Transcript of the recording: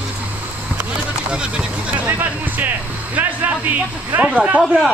Nagrywać mu się! Graj z Ratim! Pograj, pograj!